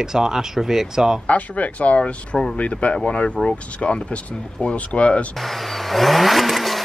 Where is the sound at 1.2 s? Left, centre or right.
Left.